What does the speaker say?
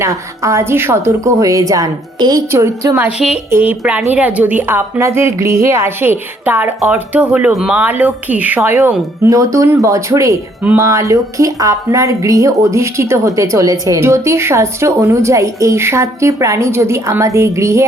না, আজই সতর্ক হয়ে যান। এই চৈত্র মাসে এই প্রাণীরা যদি আপনাদের গৃহে আসে, তার অর্থ হলো মা লক্ষ্মী স্বয়ং নতুন বছরে মা লক্ষ্মী আপনার গৃহে অধিষ্ঠিত হতে চলেছেন। জ্যোতিষশাস্ত্র অনুযায়ী এই সাতটি প্রাণী যদি আমাদের গৃহে